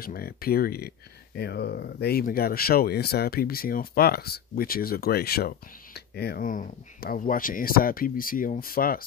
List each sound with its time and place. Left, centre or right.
0.0 s speech: left